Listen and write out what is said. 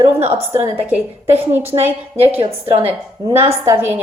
Zarówno od strony takiej technicznej, jak i od strony nastawienia.